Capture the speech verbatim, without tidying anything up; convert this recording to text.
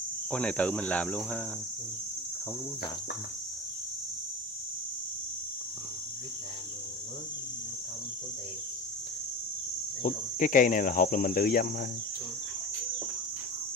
Cái này tự mình làm luôn ha. Ừ. Không có muốn thợ. Biết làm mướn công tốn tiền. Ủa, cái cây này là hộp là mình tự dâm ha. Ừ.